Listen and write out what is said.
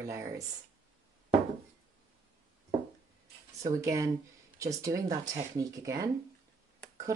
Layers. So again, just doing that technique again, cut.